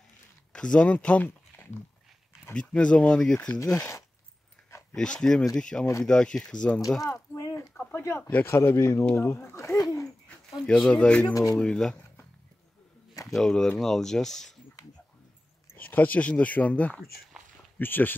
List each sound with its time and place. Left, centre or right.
0.5 s speech: centre
2.5 s speech: centre
3.5 s speech: left
4.9 s speech: centre
7.2 s a sound: left
7.8 s a sound: left
8.2 s speech: left
8.5 s speech: left
9.8 s speech: left
10.7 s speech: centre
13.3 s speech: centre
15.7 s speech: left
17.7 s speech: left